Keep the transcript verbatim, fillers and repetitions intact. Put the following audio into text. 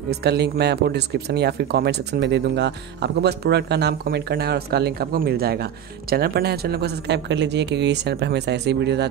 इसका लिंक मैं आपको डिस्क्रिप्शन या फिर कमेंट सेक्शन में दे दूंगा। आपको बस प्रोडक्ट का नाम कमेंट करना है और उसका लिंक आपको मिल जाएगा। चैनल पर नया चैनल को सब्सक्राइब कर लीजिए क्योंकि इस चैनल पर हमेशा ऐसी वीडियो।